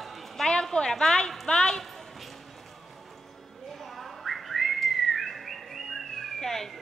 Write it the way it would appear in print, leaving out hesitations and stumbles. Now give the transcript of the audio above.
Vai ancora, vai, vai. Ok.